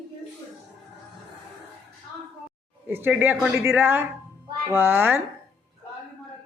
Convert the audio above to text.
ಎಷ್ಟು ಚಡ್ಡಿ ಹಾಕೊಂಡಿದ್ದೀರಾ? ಒನ್.